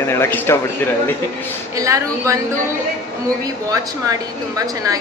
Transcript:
ಏನು ಹೇಳಕ್ ಇಷ್ಟಪಡ್ತೀರಾ ಹೇಳಿ? ಎಲ್ಲರೂ ಬಂದು ಮೂವಿ ವಾಚ್ ಮಾಡಿ, ತುಂಬ ಚೆನ್ನಾಗಿ.